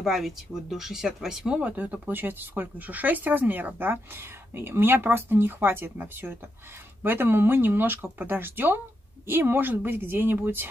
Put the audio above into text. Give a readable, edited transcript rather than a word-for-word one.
Добавить вот до 68-го, то это получается сколько еще? 6 размеров, да? Меня просто не хватит на все это. Поэтому мы немножко подождем и, может быть, где-нибудь.